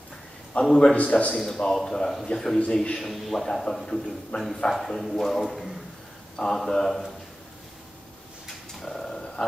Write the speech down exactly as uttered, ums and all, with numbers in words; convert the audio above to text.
And we were discussing about uh, virtualization, what happened to the manufacturing world, and uh, uh,